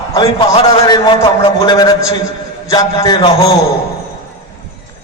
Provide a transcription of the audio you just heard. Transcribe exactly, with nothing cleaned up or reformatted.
আমি পাহারাদারের মতো আমরা বলে বেড়াচ্ছি, জাগতে রহো।